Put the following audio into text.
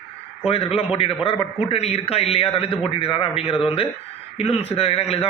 கோயத்திற்கெல்லாம் போட்டியிட போகிறார். பட் கூட்டணி இருக்கா இல்லையா, தனித்து போட்டியிடுறாரா அப்படிங்கிறது வந்து இன்னும் சில இடங்களில் தான்.